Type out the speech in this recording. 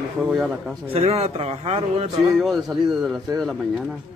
Fuego ya a la casa. ¿Salieron a trabajar o dónde? Sí, yo salí desde las 3 de la mañana.